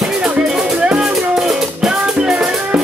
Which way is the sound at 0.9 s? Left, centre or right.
Centre.